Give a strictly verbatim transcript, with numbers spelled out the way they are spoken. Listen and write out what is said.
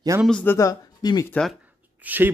Yanımızda da bir miktar şey.